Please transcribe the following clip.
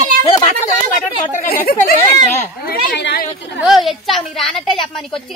ఓ ఎచ్చావు, నీకు రానట్టే చెప్పమా, నీకు వచ్చి.